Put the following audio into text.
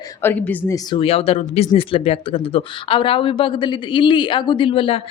ಅವ್ರಿಗೆ ಬಿಸ್ನೆಸ್ಸು, ಯಾವ್ದಾದ್ರು ಒಂದು ಬಿಸ್ನೆಸ್ ಲಭ್ಯ ಆಗ್ತಕ್ಕಂಥದ್ದು. ಅವ್ರು ಆ ವಿಭಾಗದಲ್ಲಿದ್ದರೆ ಇಲ್ಲಿ ಆಗೋದಿಲ್ವಲ್ಲ.